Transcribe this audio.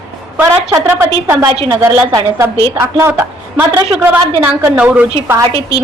परत छत्रपती संभाजीनगरला जाण्याचा बेत आखला होता. मात्र शुक्रवार दिनांक 9 रोजी पहाटे 3